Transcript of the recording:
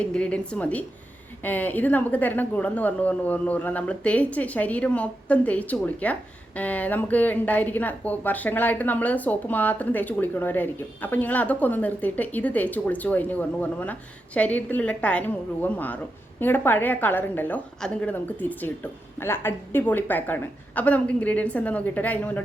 Ingredients മതി. ഇത് നമുക്ക് തരുന്ന ഗുണം എന്ന് പറഞ്ഞാൽ നമ്മൾ തേച്ച് ശരീരം മൊത്തം തേച്ച് കുളിക്കുക. നമുക്ക് ഉണ്ടായിരിക്കുന്ന വർഷങ്ങളായിട്ട് നമ്മൾ സോപ്പ് മാത്രം തേച്ച് കുളിക്കണവരായിരിക്കും. അപ്പം നിങ്ങൾ അതൊക്കെ ഒന്ന് നിർത്തിയിട്ട് ഇത് തേച്ച് കുളിച്ച് കഴിഞ്ഞ് പറഞ്ഞാൽ ശരീരത്തിലുള്ള ടാൻ മുഴുവൻ മാറും. നിങ്ങളുടെ പഴയ കളറുണ്ടല്ലോ, അതും കൂടെ നമുക്ക് തിരിച്ച് കിട്ടും. നല്ല അടിപൊളി പാക്കാണ്. അപ്പോൾ നമുക്ക് ഇൻഗ്രീഡിയൻസ് എന്താ നോക്കിയിട്ട് വരാം. അതിന് മുന്നോട്ട്.